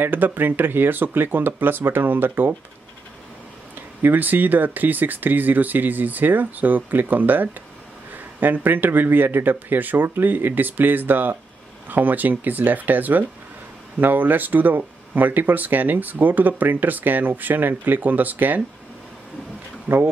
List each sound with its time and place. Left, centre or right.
0.0 s speech: right
4.0 s speech: right
19.9 s speech: right